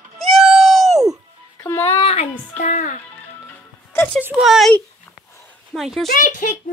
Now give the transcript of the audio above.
You! Come on, stop. This is why my They kicked.